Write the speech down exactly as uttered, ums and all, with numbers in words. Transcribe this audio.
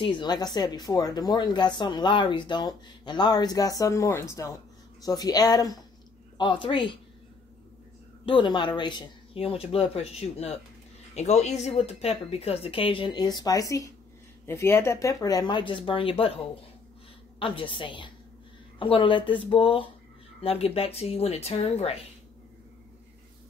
Season. Like I said before, the Morton got something Lawry's don't, and Lawry's got something Morton's don't. So if you add them, all three, do it in moderation. You don't want your blood pressure shooting up. And go easy with the pepper because the Cajun is spicy. And if you add that pepper, that might just burn your butthole. I'm just saying. I'm gonna let this boil, and I'll get back to you when it turns gray.